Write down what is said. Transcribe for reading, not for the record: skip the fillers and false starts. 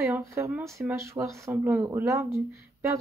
Et en fermant ses mâchoires semblant aux larmes d'une paire.